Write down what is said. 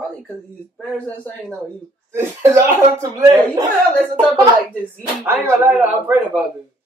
Probably because these parasites hanging out with you. I'm to blame. Yeah, you might have like some type of like disease. I ain't gonna lie though, I prayed about this.